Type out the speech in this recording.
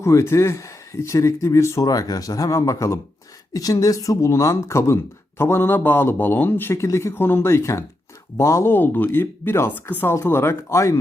Kuvveti içerikli bir soru arkadaşlar. Hemen bakalım. İçinde su bulunan kabın tabanına bağlı balon şekildeki konumda iken bağlı olduğu ip biraz kısaltılarak aynı